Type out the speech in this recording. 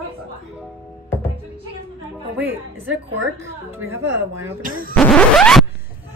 Oh wait, is it a cork? Do we have a wine opener?